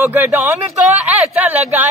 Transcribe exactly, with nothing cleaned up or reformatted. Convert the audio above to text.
Lockdown तो ऐसा लगा।